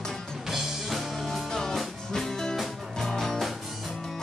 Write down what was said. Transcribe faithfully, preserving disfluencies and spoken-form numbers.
Just another trip in the park.